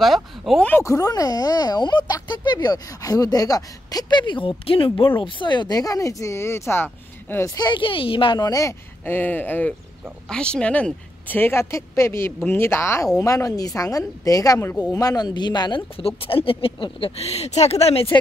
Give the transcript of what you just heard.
어머 그러네. 어머 딱 택배비요. 아이고 내가 택배비가 없기는 뭘 없어요. 내가 내지. 자, 3개 2만원에 하시면은 제가 택배비 뭅니다. 5만원 이상은 내가 물고 5만원 미만은 구독자님이 물고. 자, 그 다음에.